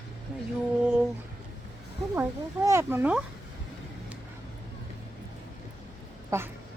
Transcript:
อยู่ ก็เหมือนกรุงเทพมันเนาะ ไป